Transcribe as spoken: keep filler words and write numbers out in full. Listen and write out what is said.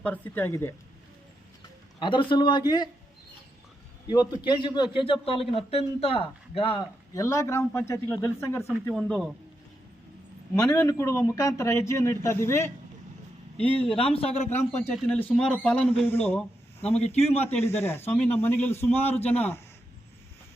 ಪರಿಸ್ಥಿತಿ ಆಗಿದೆ. ಅದರ ಸಲುವಾಗಿ ಇವತ್ತು K G K G F ತಾಲೂಕಿನ ಅತ್ಯಂತ ಗ್ರಾ ಎಲ್ಲ ಗ್ರಾಮ ಪಂಚಾಯತಿಗಳ ದಲಿತ ಸಂಘರ್ಷ ಸಮಿತಿ ಒಂದು ಮನವಿಯನ್ನು ಕೊಡುವ ಮುಖಾಂತರ ಹೆಜ್ಜೆಯನ್ನು ಇಡ್ತಾ ಇದ್ದೀವಿ. ಈ ರಾಮಸಾಗರ ಗ್ರಾಮ ಪಂಚಾಯತಿನಲ್ಲಿ ಸುಮಾರು ಫಲಾನುಭವಿಗಳು ನಮಗೆ ಕಿವಿ ಮಾತು ಹೇಳಿದ್ದಾರೆ, ಸ್ವಾಮಿ, ನಮ್ಮ ಮನೆಗಳಲ್ಲಿ ಸುಮಾರು ಜನ.